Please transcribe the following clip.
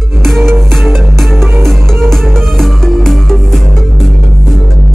(no speech)